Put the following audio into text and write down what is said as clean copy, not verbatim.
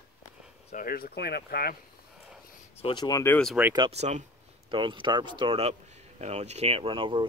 So here's the cleanup time. So what you want to do is rake up some, throw some tarps, throw it up, and then what you can't, run over.